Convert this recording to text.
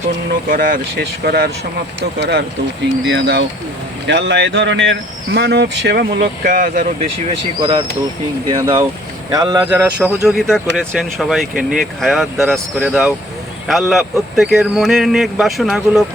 পূর্ণ করার, শেষ করার, সমাপ্ত করার তৌফিক দিয়ে দাও। আল্লাহ, এ ধরনের মানব সেবামূলক কাজ আরো বেশি বেশি করার তৌফিক দিয়ে দাও। আল্লাহ, যারা সহযোগিতা করেছেন সবাইকে নেক হায়াত দারাজ করে দাও। আল্লাহ, প্রত্যেকের মনের নেক বাসনাগুলো।